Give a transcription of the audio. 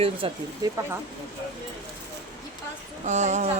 मिळून जातील. हे पहा.